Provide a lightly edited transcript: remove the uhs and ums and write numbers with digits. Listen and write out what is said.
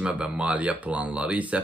Və maliyyə planları isə.